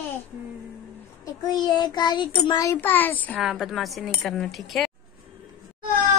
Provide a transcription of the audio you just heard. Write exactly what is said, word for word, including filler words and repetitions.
देखो ये गाड़ी तुम्हारे पास। हाँ, बदमाशी नहीं करना, ठीक है।